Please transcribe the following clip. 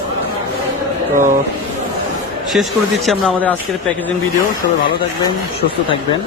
তো শেষ করে দিচ্ছি আমরা আমাদের আজকের প্যাকেজিং ভিডিও। সবাই ভালো থাকবেন, সুস্থ থাকবেন।